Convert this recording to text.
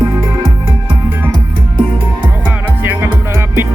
คร่าวๆน้ำเสียงกันดูนะครับมิด